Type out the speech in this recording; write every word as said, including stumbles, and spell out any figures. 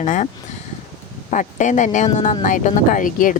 പട്ടയും തന്നെ ഒന്ന് നന്നായിട്ടൊന്ന് കഴുകിയെടുത്തു.